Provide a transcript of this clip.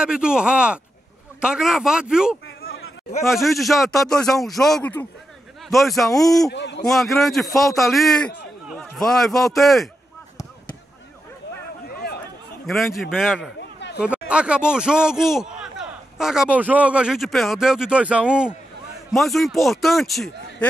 Do rato. Tá gravado, viu? A gente já tá 2-1 jogo. 2-1. Uma grande falta ali. Vai, Walter. Grande merda. Acabou o jogo. Acabou o jogo. A gente perdeu de 2-1. Mas o importante é